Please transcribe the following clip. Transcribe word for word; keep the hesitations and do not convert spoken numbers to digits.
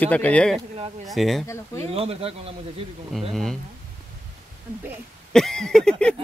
Que llegue. Sí. Y el hombre está con la muchachita y como uh-huh. Ve.